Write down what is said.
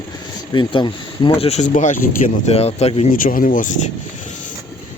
Він там може щось в багажник кинути, а так він нічого не возить.